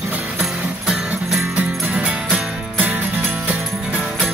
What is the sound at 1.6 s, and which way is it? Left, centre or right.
Music, right.